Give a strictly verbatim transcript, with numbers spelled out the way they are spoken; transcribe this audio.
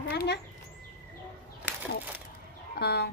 Bác nhé. À,